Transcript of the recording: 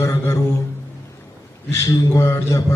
Mugaragaro ishingwa rya.